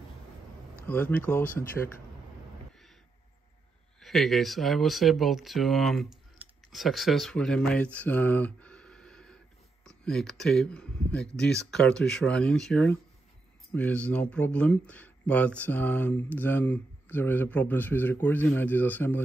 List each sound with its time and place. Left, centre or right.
0.8 s speech: centre
4.0 s speech: centre